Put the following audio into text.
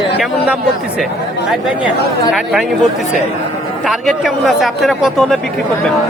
কেমন দাম বলতেছে? 60 ভাঙি বলতেছে। টার্গেট কেমন আছে? আপনারা কত হলে বিক্রি করবেন?